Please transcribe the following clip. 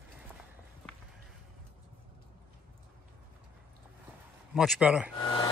Much better.